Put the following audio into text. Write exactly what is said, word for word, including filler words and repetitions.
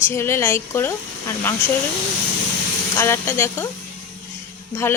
হলে লাইক করো। আর মাংসের কালারটা দেখো ভালো।